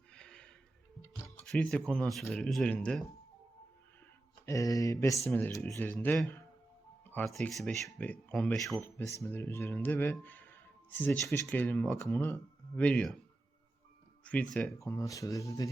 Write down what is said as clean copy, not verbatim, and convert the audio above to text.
Filtre kondansatörleri üzerinde, beslemeleri üzerinde, artı eksi 5 ve 15 volt beslemeleri üzerinde ve size çıkış gerilimi akımını veriyor. Filtre kondansatörleri.